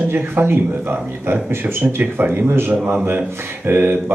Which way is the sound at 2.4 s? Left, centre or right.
Right.